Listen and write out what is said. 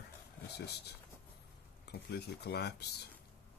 It's just completely collapsed.